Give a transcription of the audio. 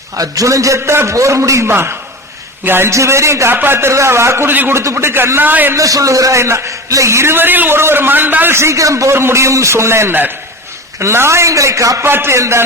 அர்ஜுனன் செத்தா போர் முடியுமா? இங்க 5 பேரையும் காப்பாத்துறதா வாக்குறுதி கொடுத்துவிட்டு கண்ணா என்ன சொல்லுகிறாய்? இல்ல, இருவரில் ஒருவர் மாண்டால் சீக்கிரம் போர் முடியும்னு சொன்னேன். கண்ணா எங்களை காப்பாற்று என்றான்.